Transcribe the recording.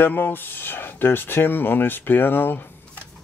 Demos. There's Tim on his piano.